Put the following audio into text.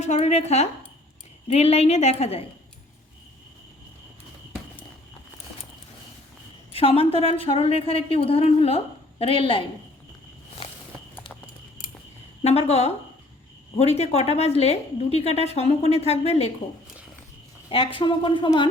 সরলরেখা রেল লাইনে দেখা যায়। সমান্তরাল সরলরেখার একটি উদাহরণ হলো rail line. Number গ, ঘড়িতে কটা বাজলে দুটি কাঁটা সমকোণে থাকবে লেখো। এক সমকোণ সমান।